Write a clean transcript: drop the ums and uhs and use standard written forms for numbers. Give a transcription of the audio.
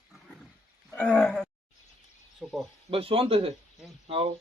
શું કહો? બસ શાંત છે. આવો.